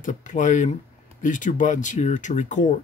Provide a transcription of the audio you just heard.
The play and these two buttons here to record.